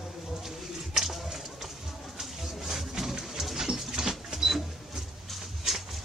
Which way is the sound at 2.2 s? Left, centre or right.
Centre.